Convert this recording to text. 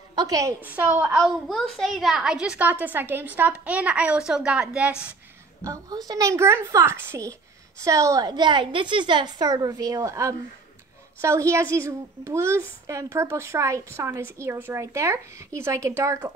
Okay, so I will say that I just got this at GameStop, and I also got this, what was the name? Grimfoxy. So this is the third review. So he has these blue and purple stripes on his ears right there. He's like a dark